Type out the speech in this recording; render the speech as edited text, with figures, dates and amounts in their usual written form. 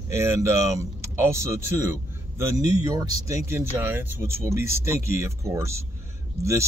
And also, too, the New York Stinkin' Giants, which will be stinky, of course, this